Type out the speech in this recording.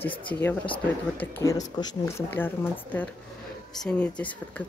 10 евро стоят вот такие роскошные экземпляры монстер. Все они здесь в открытом.